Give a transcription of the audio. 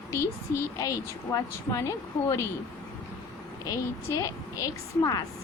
TCH, watch মানে ঘড়ি। HA Xmas.